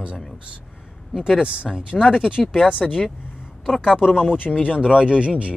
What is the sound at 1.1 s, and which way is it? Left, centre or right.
Speech, centre.